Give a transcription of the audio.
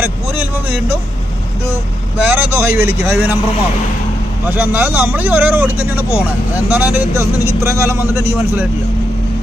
ഗോരഖ്പൂർ ചെല്ലുമ്പോൾ വീണ്ടും ഇത് വേറെ ഏതോ ഹൈവേയിലേക്ക് ഹൈവേ നമ്പർ മാറും. പക്ഷെ എന്നാലും നമ്മൾ ഈ ഒരേ റോഡിൽ തന്നെയാണ് പോണത്. എന്താണ് അതിന്റെ വ്യത്യാസം എനിക്ക് ഇത്രയും കാലം വന്നിട്ട് എനിക്ക് മനസ്സിലായിട്ടില്ല.